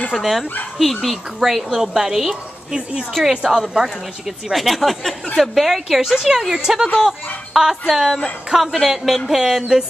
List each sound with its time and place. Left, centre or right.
0.1 s a woman's voice: centre
2.7 s speech: centre
4.5 s a woman's voice: centre